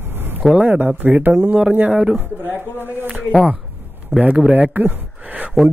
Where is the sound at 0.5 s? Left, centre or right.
Right.